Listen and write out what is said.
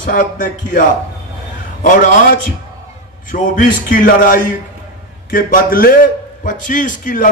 प्रसाद ने किया और आज 24 की लड़ाई के बदले 25 की।